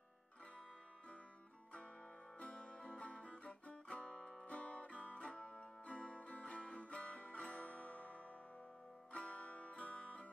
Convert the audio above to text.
(no speech)